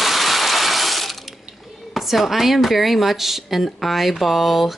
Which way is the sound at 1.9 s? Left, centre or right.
Centre.